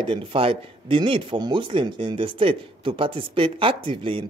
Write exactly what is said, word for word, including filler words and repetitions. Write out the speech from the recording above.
Identified the need for Muslims in the state to participate actively in.